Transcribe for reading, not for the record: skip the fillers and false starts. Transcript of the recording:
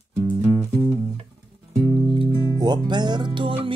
Ho aperto al mio.